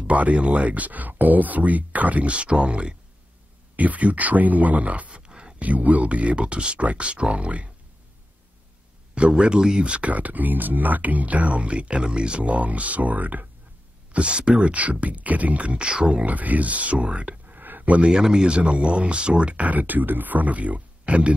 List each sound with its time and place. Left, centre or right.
0.0 s speech: right
3.7 s speech: right
9.1 s speech: right
9.6 s speech: centre
9.8 s speech: right
10.1 s speech: right
14.1 s speech: right
15.9 s speech: right
16.3 s speech: right
17.5 s a sound: right
18.0 s speech: centre
18.6 s speech: right